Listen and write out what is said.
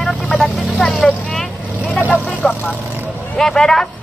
Και μεταξύ τους αλληλεγγύη είναι καθήκον μας. Η υπεράσπιση.